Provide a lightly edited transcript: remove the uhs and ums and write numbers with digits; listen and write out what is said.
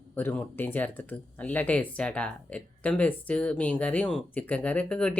ഒരു മുട്ടയും ചേർത്തിട്ട് നല്ല ടേസ്റ്റാട്ടാ. ഏറ്റവും ബെസ്റ്റ് മീൻ കറിയും ചിക്കൻ കറിയൊക്കെ കൂട്ടി.